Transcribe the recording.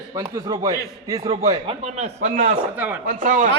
25 रुपये, 30 रुपये, 50, 55.